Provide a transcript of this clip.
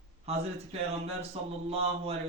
Hazreti Peygamber sallallahu aleyhi.